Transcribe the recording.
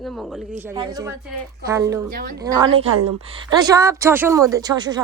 মঙ্গলগিরি শাড়ি আছে, হ্যান্ডলুম, অনেক হ্যান্ডলুম, মানে সব 600-র মধ্যে, 600।